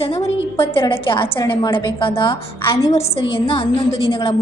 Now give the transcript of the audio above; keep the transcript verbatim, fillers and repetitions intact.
ಜನವರಿ ಇಪ್ಪತ್ತೆರಡಕ್ಕೆ ಆಚರಣೆ ಮಾಡಬೇಕಾದ ಆನಿವರ್ಸರಿಯನ್ನು ಹನ್ನೊಂದು ದಿನಗಳ.